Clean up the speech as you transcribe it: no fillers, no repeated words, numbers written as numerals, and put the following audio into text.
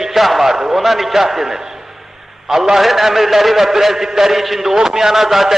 Nikah vardır, ona nikah denir. Allah'ın emirleri ve prensipleri içinde olmayana zaten.